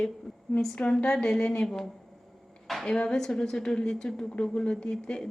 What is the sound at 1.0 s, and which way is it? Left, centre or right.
Speech, centre.